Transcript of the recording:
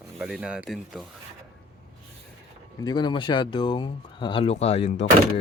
Tanggalin natin to. Hindi ko na masyadong hahalukayin to kasi.